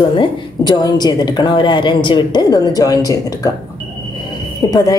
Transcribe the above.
ഒന്ന് ജോയിൻ ചെയ്തെടുക്കണം. ഒരു അരഞ്ച് വിട്ട് ഇതൊന്ന് ജോയിൻ ചെയ്തെടുക്കാം. ഇപ്പോൾ അതാ.